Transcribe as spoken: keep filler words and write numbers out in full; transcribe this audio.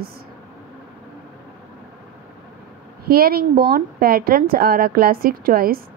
Herringbone patterns are a classic choice.